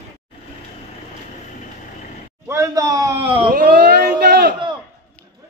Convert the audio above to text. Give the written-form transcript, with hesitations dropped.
Govinda! Govinda!